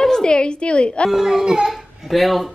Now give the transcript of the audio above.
Upstairs, do we? Down.